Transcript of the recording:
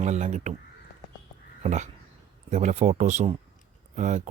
എല്ലാം കിട്ടും. കണ്ടാ, ഇതേപോലെ ഫോട്ടോസും.